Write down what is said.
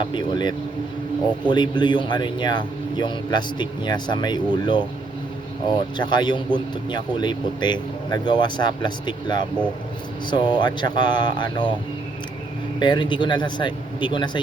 Ulit. O kulay blue yung ano niya, yung plastic niya sa may ulo. O tsaka yung buntot niya kulay puti, nagawa sa plastic labo. So at tsaka ano, pero hindi ko na sa.